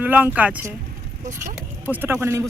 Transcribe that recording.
লঙ্কা আছে। পোস্তটা ওখানে নেই।